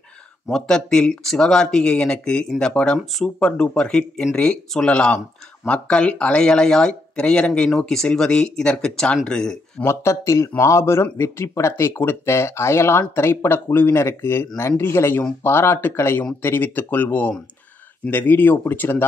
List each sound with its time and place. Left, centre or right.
0.5 s speech: centre
9.8 s speech: left